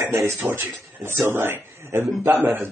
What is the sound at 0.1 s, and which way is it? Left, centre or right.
A man's voice, right.